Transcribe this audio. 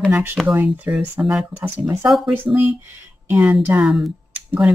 Been actually going through some medical testing myself recently, and I'm going to